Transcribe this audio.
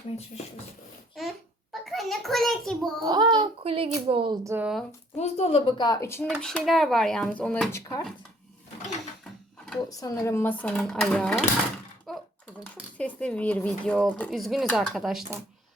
Çalışıyorsun. Bak anne, kule gibi oldu. Aa, kule gibi oldu. Buzdolabı galiba. İçinde bir şeyler var yalnız. Onları çıkart. Bu sanırım masanın ayağı. O kızım, çok sesli bir video oldu. Üzgünüz arkadaşlar.